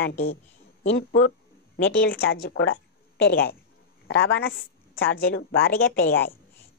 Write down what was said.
లాంటి input material charge కూడా పెరిగాయి. రవాణా ఛార్జీలు భారీగా పెరిగాయి.